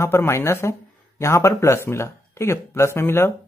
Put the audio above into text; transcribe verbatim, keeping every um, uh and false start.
पर माइनस है, यहाँ पर प्लस मिला, ठीक है, प्लस में मिला।